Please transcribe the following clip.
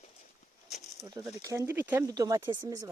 Burada da bir kendi biten bir domatesimiz var.